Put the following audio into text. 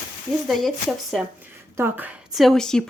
І, здається, все. Так, це усі.